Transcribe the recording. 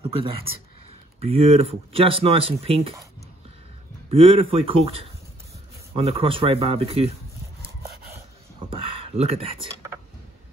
Look at that. Beautiful. Just nice and pink. Beautifully cooked on the Crossrae barbecue. Look at that.